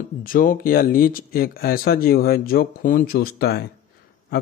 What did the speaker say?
जोंक या लीच एक ऐसा जीव है जो खून चूसता है।